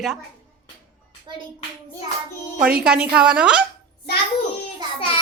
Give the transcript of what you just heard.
પડીકા નહીં ખાવાના હો. સાબુ.